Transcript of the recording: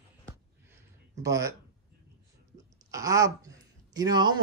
But I, you know, I